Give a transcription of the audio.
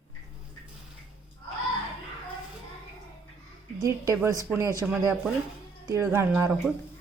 1.5 tablespoon याच्यामध्ये आपण तीळ घालणार आहोत.